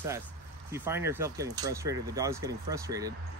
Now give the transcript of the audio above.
If you find yourself getting frustrated, the dog's getting frustrated,